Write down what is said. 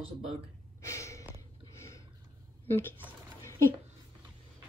Was a bug. Okay. Hey.